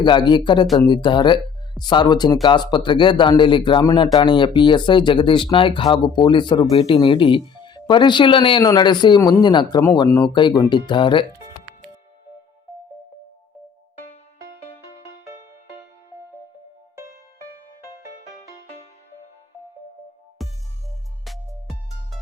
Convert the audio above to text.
ಗಾಗಿ ಕರೆತಂದಿದ್ದಾರೆ. ಸಾರ್ವಜನಿಕ ಆಸ್ಪತ್ರೆಗೆ ದಾಂಡೇಲಿ ಗ್ರಾಮೀಣ ಠಾಣೆಯ ಪಿಎಸ್ಐ ಜಗದೀಶ್ ನಾಯ್ಕ್ ಹಾಗೂ ಪೊಲೀಸರು ಭೇಟಿ ನೀಡಿ ಪರಿಶೀಲನೆಯನ್ನು ನಡೆಸಿ ಮುಂದಿನ ಕ್ರಮವನ್ನು ಕೈಗೊಂಡಿದ್ದಾರೆ.